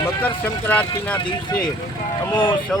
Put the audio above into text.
મકર સંક્રાંતિના દિવસે અમો સૌ.